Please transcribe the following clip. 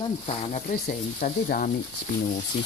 Lantana presenta dei rami spinosi.